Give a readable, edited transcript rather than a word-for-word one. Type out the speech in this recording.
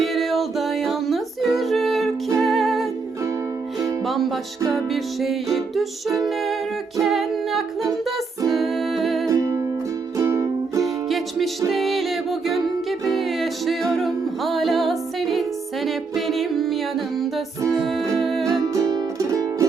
Bir yolda yalnız yürürken, bambaşka bir şeyi düşünürken aklımdasın. Geçmiş değil bugün gibi yaşıyorum hala seni, sen hep benim yanımdasın.